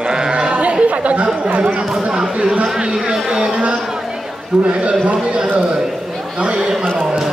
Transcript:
นี่ถ่ายตอน ครับผมดูทางสนามปีนะครับมีเอนะฮะ ดูไหนเอ่ยพร้อมหรือยังเอ่ยน้องเอมารอแล้ว